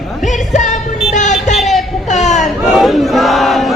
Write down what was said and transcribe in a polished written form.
बिरसा मुंडा करे पुकार.